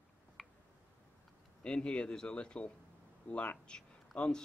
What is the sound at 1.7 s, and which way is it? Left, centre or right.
Speech, centre.